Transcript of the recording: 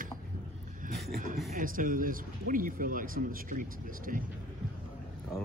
Ask Taylor this, what do you feel like some of the strengths of this team?